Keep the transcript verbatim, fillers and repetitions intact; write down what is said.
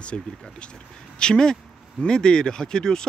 Sevgili kardeşlerim. Kime ne değeri hak ediyorsa